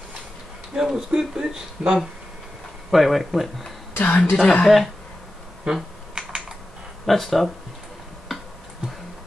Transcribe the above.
Yeah, what's good, bitch? Done. Wait, wait, wait. Done, Stand up here. Huh? Let's stop.